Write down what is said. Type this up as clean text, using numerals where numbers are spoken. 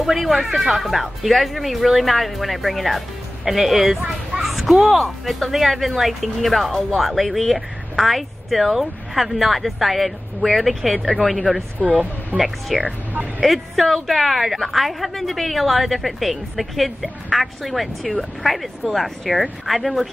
Nobody wants to talk about. You guys are gonna be really mad at me when I bring it up, and it is school. It's something I've been like thinking about a lot lately. I still have not decided where the kids are going to go to school next year. It's so bad. I have been debating a lot of different things. The kids actually went to private school last year. I've been looking